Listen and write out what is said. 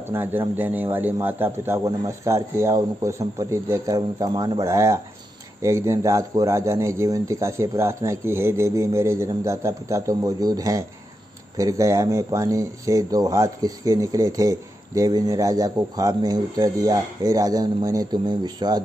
अपना जन्म देने वाले माता पिता को नमस्कार किया और उनको संपत्ति देकर उनका मान बढ़ाया। एक दिन रात को राजा ने जीवंतिका से प्रार्थना की, हे देवी, मेरे जन्मदाता पिता तो मौजूद हैं, फिर गया में पानी से दो हाथ किसके निकले थे? देवी ने राजा को ख्वाब में ही उत्तर दिया, हे राजन, मैंने तुम्हें विश्वास।